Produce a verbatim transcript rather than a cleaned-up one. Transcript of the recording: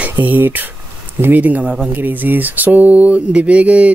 Ehetu, ndimene tingamapangire izizi. So ndipereke.